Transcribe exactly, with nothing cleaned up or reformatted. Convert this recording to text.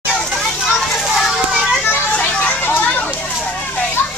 Take it, hold it with you though, okay?